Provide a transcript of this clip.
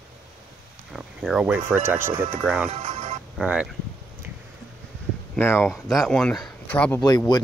Oh, here, I'll wait for it to actually hit the ground. Alright. Now, that one probably would